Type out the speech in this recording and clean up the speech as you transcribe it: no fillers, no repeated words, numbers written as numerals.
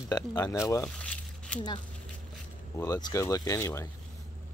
That I know of? No. Well, let's go look anyway.